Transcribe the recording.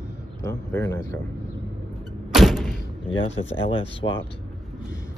Oh, very nice car. Yes, it's LS swapped.